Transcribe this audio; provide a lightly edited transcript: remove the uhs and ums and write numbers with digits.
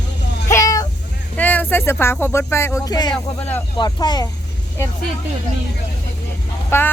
เฮล เฮ้ยใส่เสื้อผ้าครบเบิดไปโอเค ครบไปแล้วครบไปแล้ว ปลอดภัย FC ตื่นมี ป้า